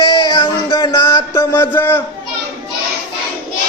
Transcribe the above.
अंगणात मज.